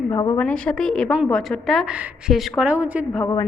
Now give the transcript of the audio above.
ভগবানের সাথে এবং বছরটা শেষ করা উচিত ভগবানের।